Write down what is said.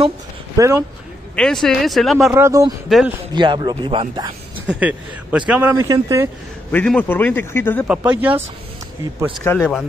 Pero ese es el amarrado del diablo, mi banda. Pues cámara, mi gente, venimos por 20 cajitas de papayas. Y pues cale, banda.